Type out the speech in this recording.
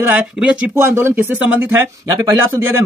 रहा है कि भैया चिपको आंदोलन किससे संबंधित है। यहाँ पे पहला ऑप्शन दिया गया।